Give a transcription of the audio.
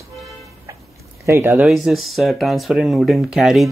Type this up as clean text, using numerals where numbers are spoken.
Right, otherwise this transferrin wouldn't carry